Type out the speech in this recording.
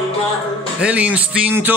El instinto.